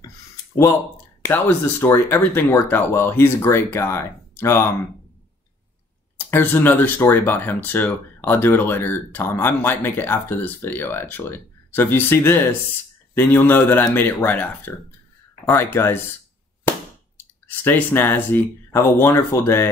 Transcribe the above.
Well, that was the story. Everything worked out well. He's a great guy. There's another story about him too. I'll do it a later time. I might make it after this video, actually. So if you see this, then you'll know that I made it right after. All right, guys. Stay snazzy. Have a wonderful day.